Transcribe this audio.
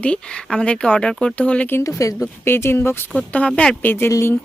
আমাদেরকে অর্ডার করতে হলে কিন্তু Facebook page inbox করতে হবে, আর পেজের লিঙ্ক।